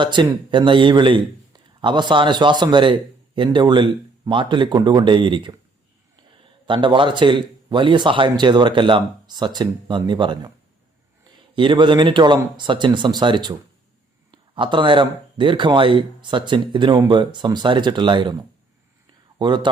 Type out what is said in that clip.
സച്ചിൻ എന്ന ഈ വിളി അവസാന ശ്വാസം വരെ എന്റെ ഉള്ളിൽ മാറ്റൊലിക്കൊണ്ടുകൊണ്ടേയിരിക്കും. തന്റെ വളർച്ചയിൽ വലിയ സഹായം ചെയ്തവർക്കെല്ലാം സച്ചിൻ നന്ദി പറഞ്ഞു. 20 മിനിറ്റോളം സച്ചിൻ സംസാരിച്ചു. അത്ര നേരം ദീർഘമായി സച്ചിൻ ഇതിനു മുമ്പ് സംസാരിച്ചിട്ടില്ലായിരുന്നു. ഒരു.